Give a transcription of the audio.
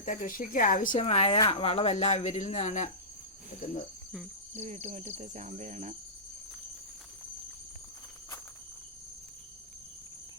കൃഷിക്ക് ആവശ്യമായ വളമെല്ലാം ഇവരിൽ നിന്നാണ് എടുക്കുന്നത്. ഇത് വീട്ടുമുറ്റത്തെ ചാമ്പയാണ്.